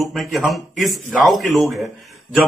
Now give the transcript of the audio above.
रूप में कि हम इस गांव के लोग हैं। जब।